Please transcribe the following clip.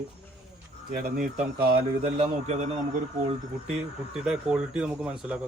ഇടനീട്ടം, കാല്, ഇതെല്ലാം നോക്കിയാൽ തന്നെ നമുക്കൊരു ക്വാളിറ്റി, കുട്ടിയുടെ ക്വാളിറ്റി നമുക്ക് മനസ്സിലാക്കാം.